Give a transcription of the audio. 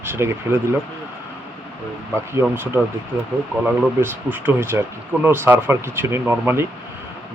সেটাকে ফেলে দিলাম। বাকি অংশটা দেখতে থাকো, কলাগুলো বেশ পুষ্ট হয়েছে আর কি, কোনো সারফার কিছু নেই, নর্মালি।